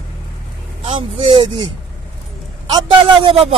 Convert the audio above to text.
Ah, vedi? A bella de papà!